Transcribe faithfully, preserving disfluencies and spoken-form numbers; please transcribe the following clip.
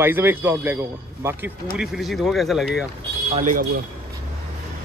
भाई साहब एक तो ब्लैक होगा, बाकी पूरी फिनिशिंग देखो कैसा लगेगा आले का पूरा।